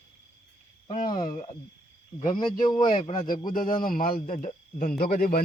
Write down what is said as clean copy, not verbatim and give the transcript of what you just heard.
પણ ગમે જેવું હોય પણ આ જગ્ગુ દાદાનો માલ ધંધો કદી બંધ.